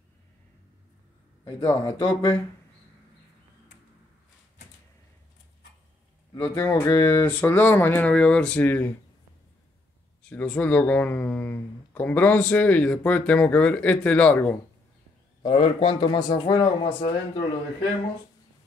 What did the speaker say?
Ahí está, a tope. Lo tengo que soldar, mañana voy a ver si lo sueldo con bronce y después tengo que ver este largo para ver cuánto más afuera o más adentro lo dejemos.